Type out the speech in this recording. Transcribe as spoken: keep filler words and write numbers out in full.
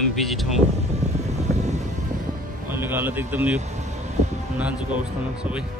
Busy ठाउँ। अहिलेको हालत एकदम यो नाजुक अवस्थामा सबै।